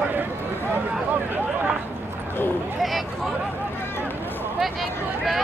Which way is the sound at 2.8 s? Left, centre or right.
Centre.